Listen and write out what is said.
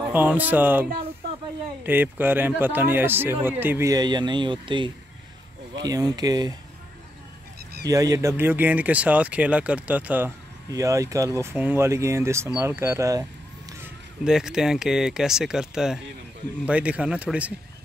खान साहब टेप कर रहे हैं, पता नहीं इससे होती भी है या नहीं होती, क्योंकि या ये डब्ल्यू गेंद के साथ खेला करता था या आजकल वो फोम वाली गेंद इस्तेमाल कर रहा है। देखते हैं कि कैसे करता है। भाई दिखाना थोड़ी सी।